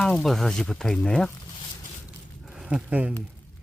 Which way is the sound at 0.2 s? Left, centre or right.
Centre.